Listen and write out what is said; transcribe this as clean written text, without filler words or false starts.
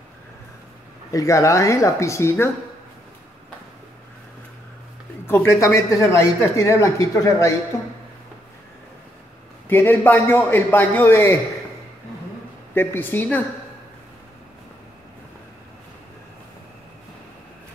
El garaje, la piscina, completamente cerraditas, tiene el blanquito cerradito. Tiene el baño de piscina.